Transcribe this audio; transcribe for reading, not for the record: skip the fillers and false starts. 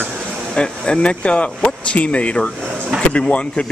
And Nick, what teammate, or it could be one, could